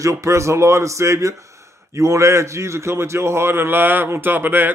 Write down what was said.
Your personal Lord and Savior. You want to ask Jesus to come into your heart and life on top of that.